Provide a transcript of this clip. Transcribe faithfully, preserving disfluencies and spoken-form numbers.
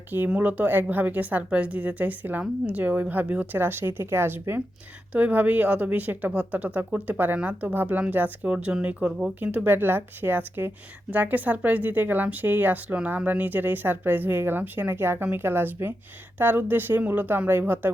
কি মূলত এক ভাবিকে সারপ্রাইজ দিতে চাইছিলাম যে ওই ভাবি হচ্ছে রাজশাহী থেকে আসবে। তো ওই ভাবেই অত বেশি একটা ভর্তা টত্তা করতে পারে না, তো ভাবলাম যে আজকে ওর জন্যই করব। কিন্তু ব্যাড লাক, সে আজকে যাকে সারপ্রাইজ দিতে গেলাম সেই আসলো না, আমরা নিজেরাই সারপ্রাইজ হয়ে গেলাম। সে নাকি আগামীকাল আসবে। তার উদ্দেশ্যে মূলত আমরা এই ভর্তা।